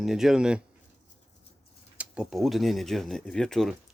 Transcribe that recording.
Niedzielny popołudnie, niedzielny wieczór.